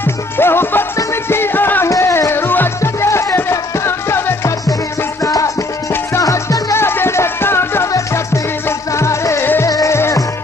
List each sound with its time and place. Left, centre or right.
0.0 s music: left
1.9 s music: left
5.2 s music: left